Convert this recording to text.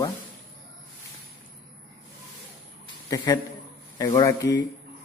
তেখেত এগৰাকী।